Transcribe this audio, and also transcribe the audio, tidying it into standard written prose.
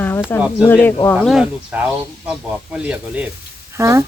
ว่าซั่น มื้อเลขออกเลย ลูกสาวมาบอกมาเรียกเอาเลข ฮะ